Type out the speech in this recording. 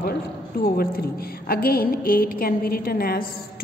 2 over 3. Again 8 can be written as